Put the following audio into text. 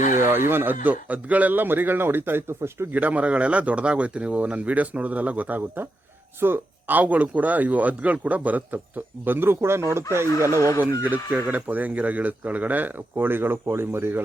Even ಹದ್ದುಗಳೆಲ್ಲ ಮರಿಗಳನ್ನ ಹೊಡಿತಾ ಇತ್ತು ಫಸ್ಟು. ಗಿಡ ಮರಗಳೆಲ್ಲ ದೊಡ್ಡದಾಗೋಯ್ತು. ನೀವು ನನ್ನ ವೀಡಿಯೋಸ್ ನೋಡಿದ್ರೆಲ್ಲ ಗೊತ್ತಾಗುತ್ತಾ. ಸೊ ಹಾವುಗಳು ಕೂಡ, ಇವು ಹದ್ದುಗಳು ಕೂಡ ಬರುತ್ತೆ ತಪ್ಪು. ಬಂದರೂ ಕೂಡ ನೋಡುತ್ತೆ. ಇವೆಲ್ಲ ಹೋಗಿ ಒಂದು ಗಿಡದ ಕೆಳಗಡೆ, ಪೊದೆ ಹಂಗಿರೋ ಗಿಡದ ಕೆಳಗಡೆ ಕೋಳಿಗಳು, ಕೋಳಿ ಮರಿಗಳು.